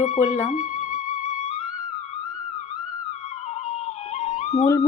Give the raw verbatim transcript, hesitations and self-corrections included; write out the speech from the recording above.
করলাম। মূল।